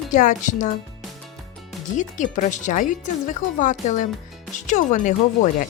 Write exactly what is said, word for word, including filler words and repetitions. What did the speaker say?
Вдячна. Дітки прощаються з вихователем. Що вони говорять?